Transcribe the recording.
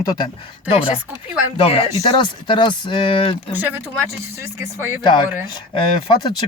To ten. Dobra. To ja się skupiłam, wiesz. Dobra, i teraz Muszę wytłumaczyć wszystkie swoje tak. wybory. Facet czy